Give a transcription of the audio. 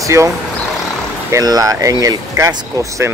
En el casco central.